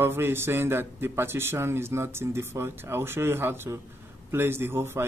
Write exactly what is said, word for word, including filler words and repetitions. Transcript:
Recovery is saying that the partition is not in default. I will show you how to place the whole file.